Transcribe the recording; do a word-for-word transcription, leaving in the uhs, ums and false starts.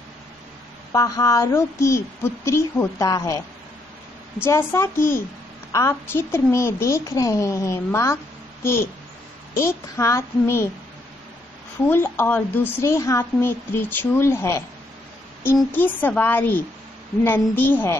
पहाड़ों की पुत्री होता है। जैसा कि आप चित्र में देख रहे हैं, माँ के एक हाथ में फूल और दूसरे हाथ में त्रिशूल है। इनकी सवारी नंदी है।